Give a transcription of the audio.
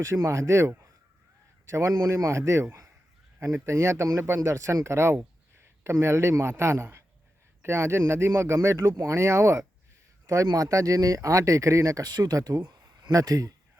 ઋષિ મહાદેવ, ચ્યવનમુનિ મહાદેવ, અને ત્યાં તમને પણ દર્શન કરાવું કે મેલડી માતાના, કે આજે નદીમાં ગમે એટલું પાણી આવે તો એ માતાજીની આ ટેકરીને કશું થતું નથી.